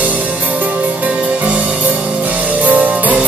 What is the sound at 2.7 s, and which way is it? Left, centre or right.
Music, right.